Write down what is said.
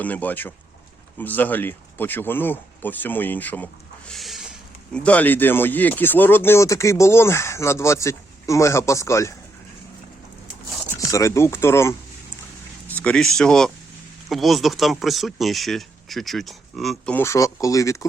Не бачу. Взагалі, по чугуну, по всьому іншому. Далі йдемо. Є кислородний отакий балон на 20 мегапаскаль. З редуктором. Скоріш всього, воздух там присутній ще чуть-чуть. Тому що коли відкручуєш,